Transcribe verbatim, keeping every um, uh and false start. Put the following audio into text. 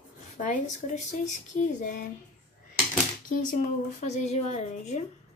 Faz as cores que vocês quiserem. Aqui em cima eu vou fazer de laranja.